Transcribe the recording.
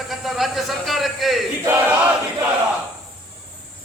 ರಾಜ್ಯ ಸರ್ಕಾರಕ್ಕೆ.